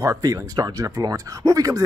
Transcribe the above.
Hard Feelings, starring Jennifer Lawrence. Movie comes in.